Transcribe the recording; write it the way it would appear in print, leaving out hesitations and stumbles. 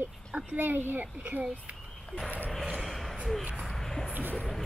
Up there yet because.